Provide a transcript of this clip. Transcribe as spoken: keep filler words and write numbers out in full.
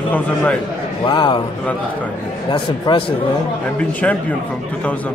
two thousand nine. Wow. A lot of time. That's impressive, man. I've been champion from two thousand.